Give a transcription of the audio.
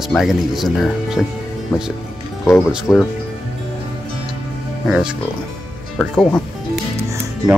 It's manganese in there. See? Makes it glow, but it's clear. That's cool. Pretty cool, huh? You know,